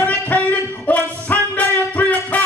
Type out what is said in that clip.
Dedicated on Sunday at 3 o'clock.